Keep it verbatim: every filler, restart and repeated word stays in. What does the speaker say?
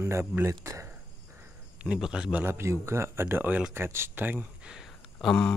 Honda Blade. Ini bekas balap juga, ada oil catch tank. Um,